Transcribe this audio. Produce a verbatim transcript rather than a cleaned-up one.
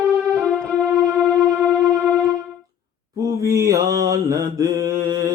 புவியானது.